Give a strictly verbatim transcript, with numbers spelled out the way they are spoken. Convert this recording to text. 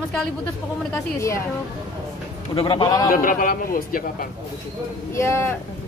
Sekali putus komunikasi. Iya. Udah berapa lama? Udah berapa lama, Bu? Sejak kapan? Ya.